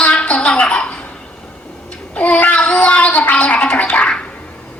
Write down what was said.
ഞാൻ തിന്നുന്നത്. മര്യാദയ്ക്ക് പള്ളി വന്നിട്ട് പോയിക്കോളാം.